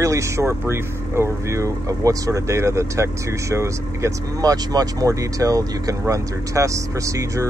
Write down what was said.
Really short, brief overview of what sort of data the Tech2 shows. It gets much, much more detailed. You can run through tests, procedures.